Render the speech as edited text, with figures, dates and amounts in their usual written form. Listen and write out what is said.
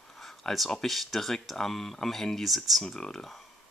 Als ob ich direkt am Handy sitzen würde.